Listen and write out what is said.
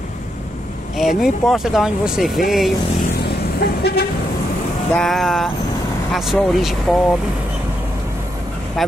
Não importa de onde você veio, a sua origem pobre, mas